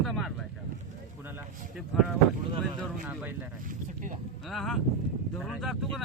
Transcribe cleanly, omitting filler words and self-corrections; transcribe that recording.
मारलाय त्याला. कुणाला? ते फळा बैल धरून. हा, बैल धरायला. हा, धरून जातो का?